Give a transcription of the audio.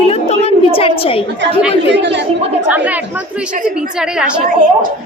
তিলোত্তমার বিচার চাই, কি বলবেন? আমরা একমাত্র এসেছি বিচারের আশাতে।